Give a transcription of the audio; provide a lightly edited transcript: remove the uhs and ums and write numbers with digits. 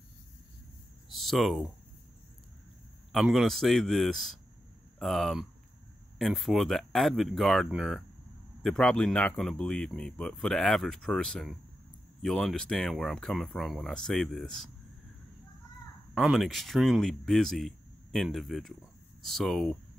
So I'm going to say this, and for the avid gardener, they're probably not going to believe me, but for the average person, you'll understand where I'm coming from when I say this. I'm an extremely busy individual. So